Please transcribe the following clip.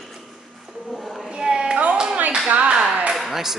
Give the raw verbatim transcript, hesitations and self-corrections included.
Yay. Oh my God. Nice.